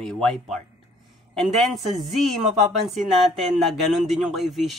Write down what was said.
May y part. And then sa z, mapapansin natin na ganun din yung coefficient.